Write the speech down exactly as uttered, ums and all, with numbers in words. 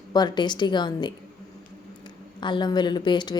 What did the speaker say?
Super టేస్టీగా ఉంది. అల్లం వెల్లుల్లి పేస్ట్.